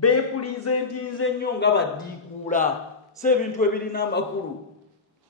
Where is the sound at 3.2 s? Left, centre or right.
Centre.